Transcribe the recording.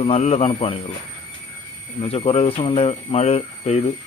നല്ല തണുപ്പാണ് ഈ വെള്ളം. എന്ന് വെച്ചാൽ കുറേ ദിവസം കൊണ്ട് മഴ പെയ്ത്.